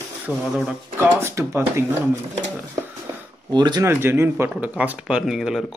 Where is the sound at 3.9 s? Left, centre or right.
Right.